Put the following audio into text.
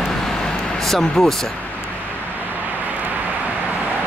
سمبوسة.